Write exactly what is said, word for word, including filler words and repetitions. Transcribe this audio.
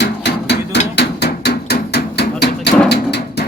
ঢুকিয়ে দেবো। আর এটা।